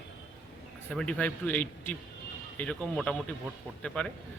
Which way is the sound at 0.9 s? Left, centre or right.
Centre.